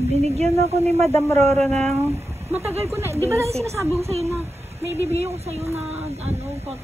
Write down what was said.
Binigyan ako ni Madam Roro ng Matagal ko na, di ba lang sinasabi ko sa'yo na may ibibigay ko sa'yo na ano,